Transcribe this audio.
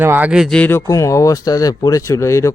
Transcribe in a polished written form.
আগে যেই রকম অবস্থাতে পড়েছিল এইরকম।